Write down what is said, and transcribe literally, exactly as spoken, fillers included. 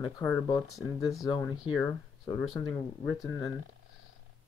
The card about in this zone here. So there's something written and.